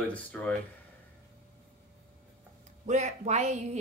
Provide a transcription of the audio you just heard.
Destroyed. Why are you here?